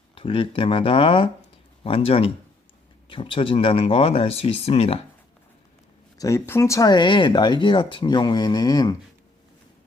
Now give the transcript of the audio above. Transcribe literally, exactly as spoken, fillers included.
돌릴 때마다 완전히 겹쳐진다는 것 알 수 있습니다. 자, 이 풍차의 날개 같은 경우에는